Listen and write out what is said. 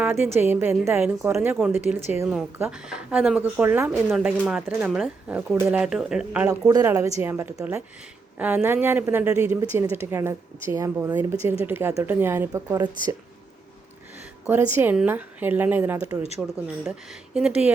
ആദ്യം ചെയ്യുമ്പോൾ എന്തായാലും കുറഞ്ഞ ക്വാണ്ടിറ്റിയിൽ ചെയ്ത് നോക്കുക. അത് നമുക്ക് കൊള്ളാം എന്നുണ്ടെങ്കിൽ മാത്രമേ നമ്മൾ കൂടുതൽ അളവ് ചെയ്യാൻ പറ്റത്തുള്ളൂ. എന്നാൽ ഞാനിപ്പോൾ നല്ലൊരു ഇരുമ്പ് ചീനച്ചട്ടിക്കാണ് ചെയ്യാൻ പോകുന്നത്. ഇരുമ്പ് ചീനച്ചട്ടിക്കകത്തോട്ട് ഞാനിപ്പോൾ കുറച്ച് എള്ളെണ്ണ ഇതിനകത്തോട്ട് ഒഴിച്ചു കൊടുക്കുന്നുണ്ട്. എന്നിട്ട് ഈ